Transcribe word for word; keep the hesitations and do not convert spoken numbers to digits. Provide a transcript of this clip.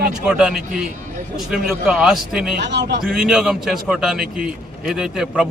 ఆక్రమించుకోవటానికి, ముస్లిం యొక్క ఆస్తిని దుర్వినియోగం చేసుకోవటానికి ఏదైతే ప్రభు.